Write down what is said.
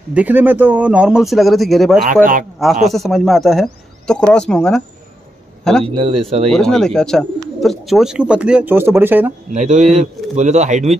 दिखने में तो नॉर्मल सी लग रही थी गिरिबाज, पर आंखों से समझ में आता है। तो क्रॉस में होगा ना, है ना? ओरिजिनल रेसर है ये। ओरिजिनल है क्या? अच्छा, फिर चोच क्यों पतली है? चोच तो बड़ी चाहिए ना। नहीं तो ये बोले तो हाइट भी।